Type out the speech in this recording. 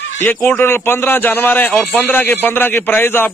ये कुल टोटल 15 जानवर हैं और 15 के 15 की प्राइस आप।